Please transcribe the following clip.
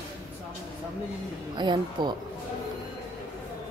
Ayan po.